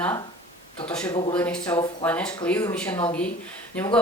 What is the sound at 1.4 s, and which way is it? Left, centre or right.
A woman's voice, centre.